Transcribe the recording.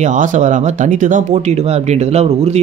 ஆசை வராமல் தனித்து தான் போட்டியிடுவேன் அப்படின்றதுல அவர் உறுதியாக.